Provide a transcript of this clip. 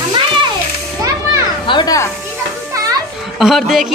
हाँ बेटा। और देखिए।